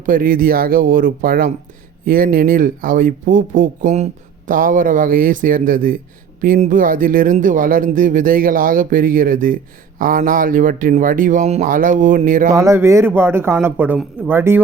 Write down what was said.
ரீதியாக ஒரு பழம். ஏனெனில் அவை பூ பூக்கும் தாவர வகையை சேர்ந்தது. பின்பு அதிலிருந்து வளர்ந்து விதைகளாக பெறுகிறது. ஆனால் இவற்றின் வடிவம், அளவு, நிறம் பல வேறுபாடு காணப்படும். வடிவம்.